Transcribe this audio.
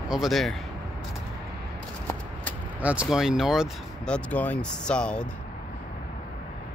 Over there. That's going north, that's going south.